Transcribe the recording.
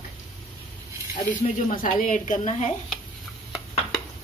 अब इसमें जो मसाले ऐड करना है।